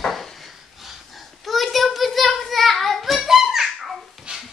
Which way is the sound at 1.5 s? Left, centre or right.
Centre.